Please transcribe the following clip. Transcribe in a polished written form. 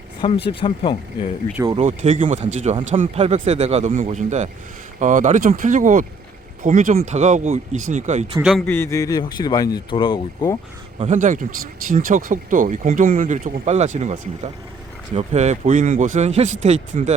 33평 위주로 대규모 단지죠. 한 1800세대가 넘는 곳인데 날이 좀 풀리고 봄이 좀 다가오고 있으니까 이 중장비들이 확실히 많이 돌아가고 있고 현장이 좀 진척 속도, 이 공정률들이 조금 빨라지는 것 같습니다. 옆에 보이는 곳은 힐스테이트인데.